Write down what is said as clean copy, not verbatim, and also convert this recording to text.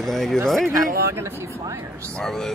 Thank you, thank you. Catalog and a few flyers. Marvelous.